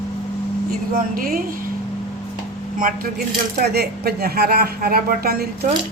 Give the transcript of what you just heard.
ఇదిగోండి మటర్ గింజలతో, అదే హరా బఠానీలతో.